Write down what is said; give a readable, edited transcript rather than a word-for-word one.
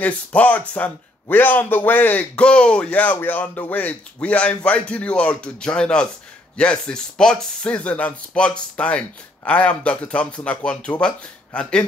It's sports and we are on the way. Go! Yeah, we are on the way. We are inviting you all to join us. Yes, it's sports season and sports time. I am Dr. Thompson Akwantuba, and in